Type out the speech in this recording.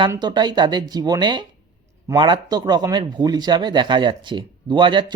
সিদ্ধান্তটাই তাদের জীবনে মারাত্মক রকমের ভুল হিসাবে দেখা যাচ্ছে। 2024।